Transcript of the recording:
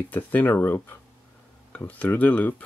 The thinner rope, come through the loop.